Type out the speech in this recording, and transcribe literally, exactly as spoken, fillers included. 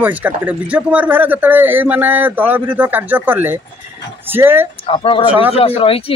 ବହିଷ୍କାର କରିବେ। ବିଜୟ କୁମାର ବେହେରା ଯେତେବେଳେ ଏଇମାନେ ଦଳ ବିରୁଦ୍ଧ କାର୍ଯ୍ୟ କଲେ, ସିଏ ଆପଣଙ୍କର ବିଶ୍ୱାସ ରହିଛି?